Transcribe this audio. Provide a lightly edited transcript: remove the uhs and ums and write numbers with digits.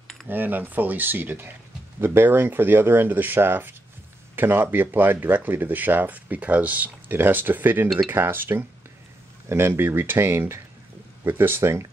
And I'm fully seated. The bearing for the other end of the shaft cannot be applied directly to the shaft because it has to fit into the casting and then be retained with this thing.